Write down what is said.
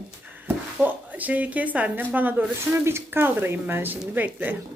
O şeyi kes annem bana doğru. Şunu bir kaldırayım ben şimdi, bekle.